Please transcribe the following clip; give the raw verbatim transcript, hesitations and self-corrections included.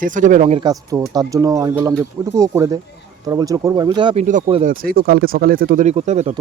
শেষ হয়ে যাবে রঙের কাজ, তো তার জন্য আমি বললাম যে ওইটুকু করে দে। তোরা বলছিল করবো, আমি বলছি হ্যাঁ পিন্টুদা করে দে, সেই তো কালকে সকালে এসে তোদেরই করতে হবে তো।